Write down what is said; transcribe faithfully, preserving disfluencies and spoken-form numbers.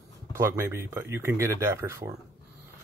plug may be, but you can get adapters for them.